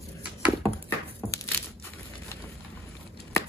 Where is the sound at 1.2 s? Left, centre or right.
Centre.